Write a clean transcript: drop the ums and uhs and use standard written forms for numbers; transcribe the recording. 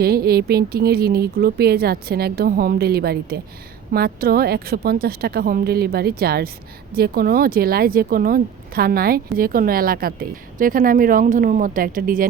এই পেন্টিংয়ের জিনিসগুলো পেয়ে যাচ্ছেন একদম হোম ডেলিভারিতে, মাত্র 150 টাকা home delivery charge, যে কোনো জেলায়, যে কোনো থানায়, যে কোনো এলাকাতেই। তো এখানে আমি রংধনুর মতো একটা ডিজাইন।